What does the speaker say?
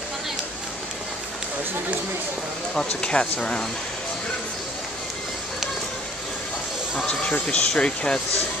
Lots of cats around. Lots of Turkish stray cats.